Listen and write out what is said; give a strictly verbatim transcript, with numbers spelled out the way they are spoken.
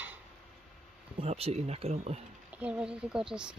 We're absolutely knackered, aren't we? Get ready to go to sleep.